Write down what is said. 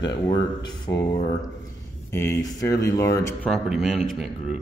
That worked for a fairly large property management group.